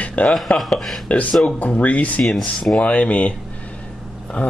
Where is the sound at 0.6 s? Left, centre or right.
Centre.